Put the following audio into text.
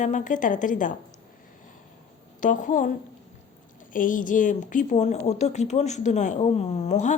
আমাকে তাড়াতাড়ি দাও। তখন এই যে কৃপণ, ও তো কৃপণ শুধু নয়, ও মহা।